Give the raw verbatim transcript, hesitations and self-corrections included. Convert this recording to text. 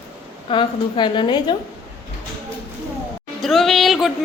આંખ દુખાયેલા નહીં જો. ધ્રુવીલ, ગુડ.